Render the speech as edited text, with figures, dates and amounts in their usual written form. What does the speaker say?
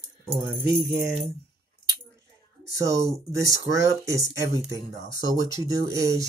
Or vegan. So this scrub is everything though. So what you do is